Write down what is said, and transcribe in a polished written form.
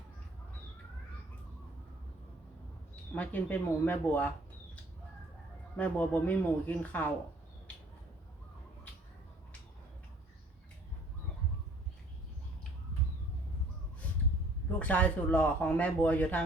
มากินเป็นหมู่แม่บัว แม่บัวบ่มีหมู่กินข้าว ลูกชายสุดหล่อของแม่บัวอยู่ทาง